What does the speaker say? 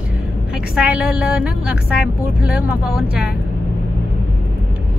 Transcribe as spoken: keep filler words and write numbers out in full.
ហើយខ្សែលើលើហ្នឹងខ្សែអំពូលភ្លើងបងប្អូនចា។